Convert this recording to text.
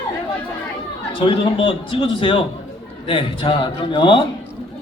저희도 한번 찍어주세요. 네, 자, 그러면.